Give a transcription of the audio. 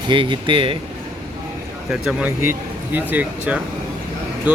हे इथे आहे, त्याच्यामुळे हीच एक चहा.